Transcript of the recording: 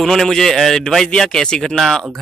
उन्होंने मुझे एडवाइस दिया कि ऐसी घटना।